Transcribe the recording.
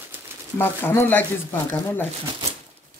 Mark, I don't like this bag. I don't like am.